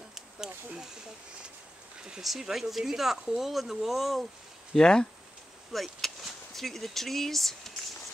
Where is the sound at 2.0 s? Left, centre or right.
Centre.